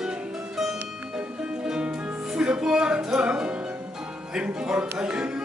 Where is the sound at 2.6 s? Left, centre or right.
Centre.